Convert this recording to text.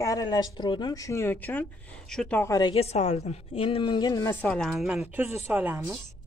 Aralashtiruvdim, shuning uchun shu tog'oraga soldim. Endi bunga nima solamiz? Mana tuzni solamiz.